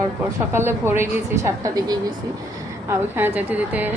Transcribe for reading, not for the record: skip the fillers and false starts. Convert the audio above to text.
পর সকালে ভোরে গেছি, 7টার দিকে গেছি। আর ওইখানে যেতে যেতে